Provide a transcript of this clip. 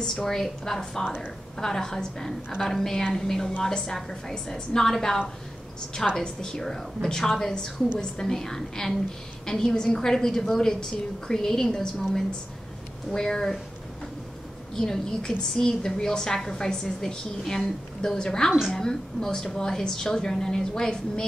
Story about a father, about a husband, about a man who made a lot of sacrifices, not about Chavez the hero, but Chavez who was the man. And he was incredibly devoted to creating those moments where, you know, you could see the real sacrifices that he and those around him, most of all his children and his wife, made.